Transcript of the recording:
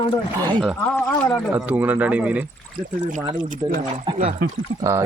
അത് തൂങ്ങണുണ്ടാണ് ഈ മീന്. ആ.